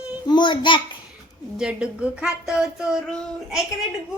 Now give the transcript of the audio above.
मोदक. जो डुग्गू खातो चोरून. ऐक रे डुग्गू.